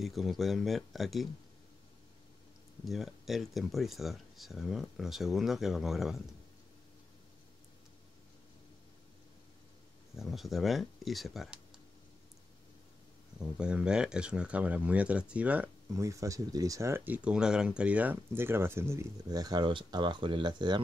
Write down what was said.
Y como pueden ver aquí lleva el temporizador. Sabemos los segundos que vamos grabando. Le damos otra vez y se para. Como pueden ver, es una cámara muy atractiva, muy fácil de utilizar y con una gran calidad de grabación de vídeo. Voy a dejaros abajo el enlace de Amazon.